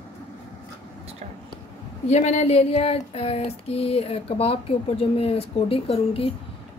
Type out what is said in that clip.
ये मैंने ले लिया इसकी कबाब के ऊपर जो मैं कोटिंग करूँगी।